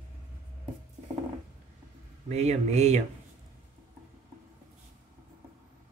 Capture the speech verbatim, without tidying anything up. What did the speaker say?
Meia, meia.